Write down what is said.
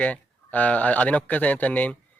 അതിനൊക്കെ തന്നെ.